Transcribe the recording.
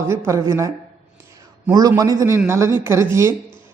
பரவின. முழு மனிதனின் நலனை கருதியே.